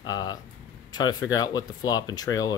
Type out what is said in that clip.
Try to figure out what the flop and trail